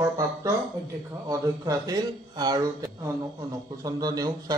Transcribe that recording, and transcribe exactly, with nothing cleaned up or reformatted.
প্ৰাপ্ত অধ্যক্ষ। অধ্যক্ষ আছিল আৰু নকুল চন্দ্ৰ নেওগ ছাৰ।